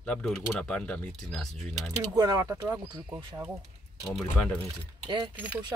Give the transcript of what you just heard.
Labda ulikuwa unapanda miti na sijui nani. Tulikuwa na watoto wangu, tulikuwa ushago. Au mlipanda miti? Eh, tulikuwa ushago.